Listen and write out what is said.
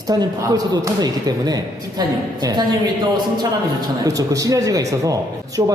티타늄 포크에서도 탄성이 있기 때문에 티타늄. 네. 티타늄이 또 승차감이 좋잖아요. 그렇죠. 그 시너지가 있어서 쇼바.